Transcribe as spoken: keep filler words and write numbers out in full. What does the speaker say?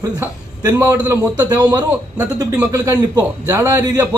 புரியுதா? தென் மாவட்டத்தில் மொத்த தேவமாரும் நத்தத்துப்பட்டி மக்களுக்காக நிற்போம். ஜனநாயக ரீதியாக.